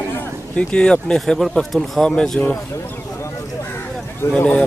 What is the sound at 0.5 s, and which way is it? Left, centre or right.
Speech, centre.